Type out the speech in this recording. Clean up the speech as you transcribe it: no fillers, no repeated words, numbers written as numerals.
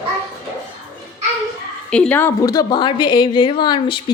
Ela, burada Barbie evleri varmış.